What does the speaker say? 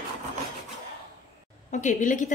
Okey, bila kita